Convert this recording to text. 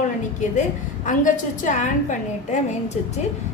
நிற்கிது. அங்கே சுவிட்சு ஆன் பண்ணிவிட்டேன், மெயின் சுவிட்சு.